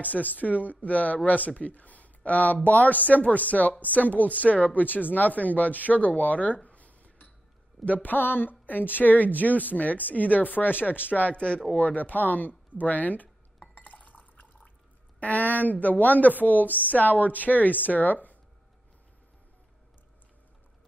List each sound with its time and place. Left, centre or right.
0.0 s speech: left
11.3 s speech: left
11.8 s speech: left
14.0 s drip: left
15.1 s speech: left